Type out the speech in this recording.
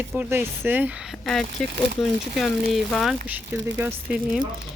Burada ise erkek oduncu gömleği var. Bu şekilde göstereyim.